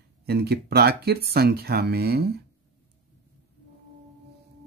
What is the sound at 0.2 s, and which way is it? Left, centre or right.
Speech, right.